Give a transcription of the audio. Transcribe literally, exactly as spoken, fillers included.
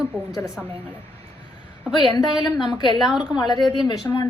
പോകും ചില സമയങ്ങളിൽ. അപ്പോൾ എന്തായാലും നമുക്ക് എല്ലാവർക്കും വളരെയധികം വിഷമം.